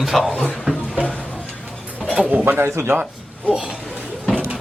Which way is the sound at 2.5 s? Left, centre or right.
Right.